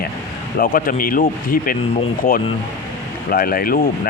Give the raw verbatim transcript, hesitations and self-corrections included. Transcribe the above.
เราก็จะมีรูปที่เป็นมงคล หลายๆรูปนะ